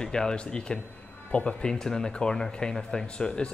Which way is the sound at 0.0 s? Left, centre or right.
Centre.